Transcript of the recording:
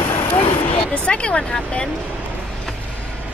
The second one happened.